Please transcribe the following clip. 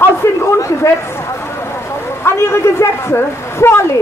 Aus dem Grundgesetz an ihre Gesetze vorlesen.